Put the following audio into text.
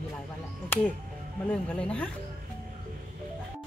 อยู่หลายวันแล้วโอเค มาเริ่มกันเลยนะคะ